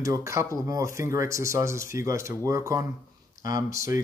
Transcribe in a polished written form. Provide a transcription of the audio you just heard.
Do a couple of more finger exercises for you guys to work on, so you